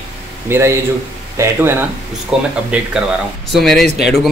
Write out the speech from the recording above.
मेरा ये जो टैटू है ना उसको मैं अपडेट करवा रहा हूँ। सो मेरे इस टैटू को।